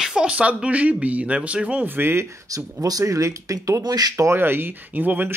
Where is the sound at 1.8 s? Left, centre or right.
Right.